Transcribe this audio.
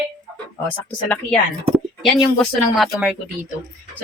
O, sakto sa laki yan. Yan yung gusto ng mga tumer ko dito. So,